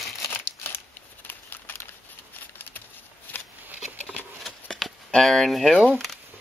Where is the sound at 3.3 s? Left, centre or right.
Left.